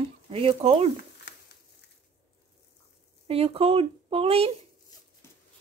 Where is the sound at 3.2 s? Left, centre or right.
Right.